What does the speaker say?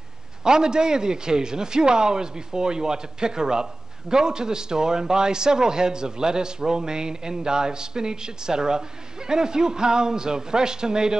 On the day of the occasion, a few hours before you are to pick her up, go to the store and buy several heads of lettuce, romaine, endive, spinach, etc., and a few pounds of fresh tomato.